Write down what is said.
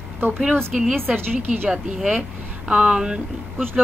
तो फिर उसके लिए सर्जरी की जाती है। कुछ लोग।